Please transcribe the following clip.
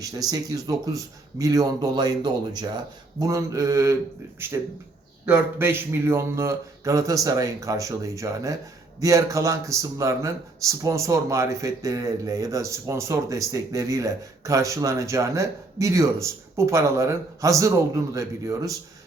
İşte 8-9 milyon dolayında olacağı, bunun işte 4-5 milyonunu Galatasaray'ın karşılayacağını, diğer kalan kısımlarının sponsor marifetleriyle ya da sponsor destekleriyle karşılanacağını biliyoruz. Bu paraların hazır olduğunu da biliyoruz.